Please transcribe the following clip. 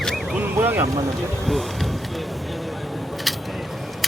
돈 모양이 안 맞는데?